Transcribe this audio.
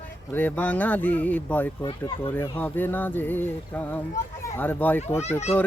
রে বাঙালি, বয়কট করে হবে না যে কাম, আর বয়কট করে।